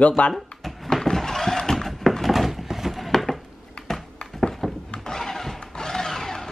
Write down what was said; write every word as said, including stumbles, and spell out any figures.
Rớt bánh.